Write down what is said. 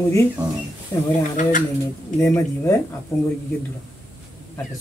Uri, ehón añáre lema dibe, apun gori ki dura.